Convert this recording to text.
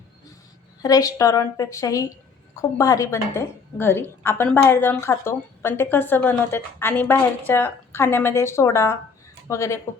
रेस्टॉरंटपेक्षाही खूप भारी बनते घरी. आपण बाहेर जाऊन खातो, पण ते कसं बनवतात आणि बाहेरच्या खाण्यामध्ये सोडा वगैरे खूप.